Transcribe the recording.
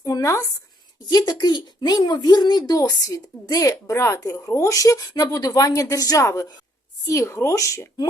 У нас є такий неймовірний досвід, де брати гроші на будування держави. Ці гроші ми